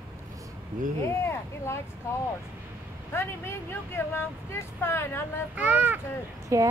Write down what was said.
Yeah, he likes cars. Honey, me and you get along just fine. I love cars too. Yeah.